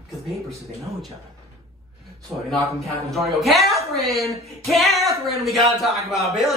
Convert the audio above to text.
Because the paper said they know each other. So I knock on Catherine's door and I go, Catherine, Catherine, we gotta talk about Billy.